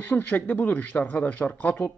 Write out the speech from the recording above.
Oluşum şekli budur işte arkadaşlar. Katot.